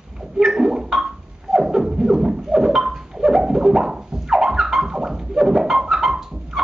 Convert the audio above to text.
(no speech)